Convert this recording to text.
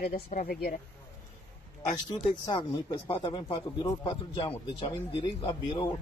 De supraveghere. A știut exact, noi pe spate avem patru birouri, patru geamuri, deci avem direct la birou.